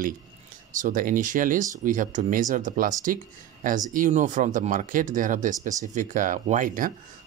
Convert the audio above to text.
So the initial is we have to measure the plastic. As you know from the market, they have the specific wide.